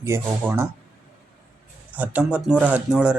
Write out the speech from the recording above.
ಹೋಗೋಣ. 1917ರ.